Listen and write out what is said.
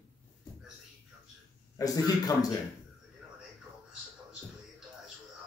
As the heat comes in. As the heat comes in. You know, in April, supposedly it dies with a